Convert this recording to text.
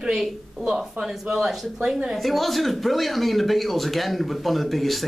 Great lot of fun as well, actually playing the record. It was brilliant. I mean, the Beatles, again, were one of the biggest